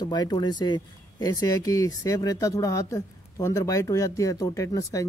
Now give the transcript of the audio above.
तो बाइट होने से ऐसे है कि सेफ रहता थोड़ा हाथ, तो अंदर बाइट हो जाती है तो टेटनस का।